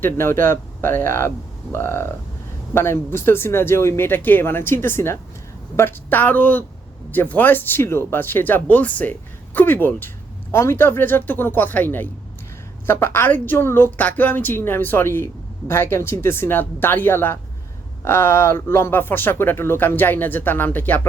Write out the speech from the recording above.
না, ওটা মানে আমি বুঝতেছি না যে ওই মেয়েটা কে, মানে আমি চিনতেছি না, বাট তারও যে ভয়েস ছিল বা সে যা বলছে খুবই বোল্ড। অমিতাভ রেজার তো কোনো কথাই নাই। তারপর আরেকজন লোক, তাকেও আমি চিনি না, আমি সরি ভাইকে আমি চিনতেছি না, দাঁড়িয়ালা লম্বা ফর্সা করে একটা লোক, আমি জানি না যে তার নামটা কি। আপনারা